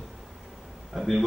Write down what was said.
I've been